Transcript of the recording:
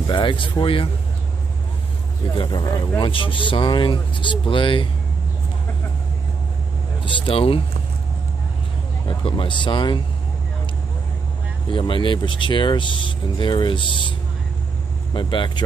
Bags for you. We got our iWantYou sign, display, the stone. I put my sign. We got my neighbor's chairs, and there is my backdrop.